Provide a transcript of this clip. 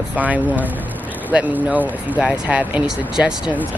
Find one. Let me know if you guys have any suggestions.